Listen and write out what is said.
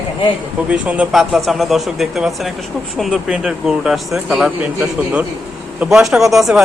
খুবই সুন্দর পাতলা চামড়া দর্শক দেখতে পাচ্ছেন, একটা খুব সুন্দর প্রিন্টের গরুটা আসছে, কালার প্রিন্টটা সুন্দর। তো বয়সটা কত আছে ভাই?